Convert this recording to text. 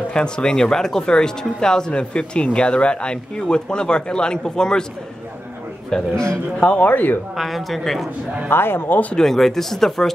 Pennsylvania Radical Faeries 2015 Gatherat. I'm here with one of our headlining performers, Feathers. How are you? I am doing great. I am also doing great. This is the first